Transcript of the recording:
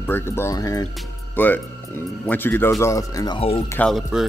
Breaker bar on hand. But once you get those off and the whole caliper.